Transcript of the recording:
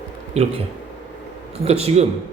이렇게. 그러니까 지금.